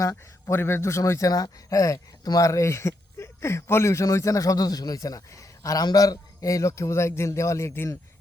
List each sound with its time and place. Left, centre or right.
0.0 s speech: left
1.3 s speech: left